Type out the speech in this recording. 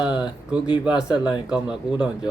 ကိုကီပါဆက်လိုက်ကောင်းမလား9000ကျော်။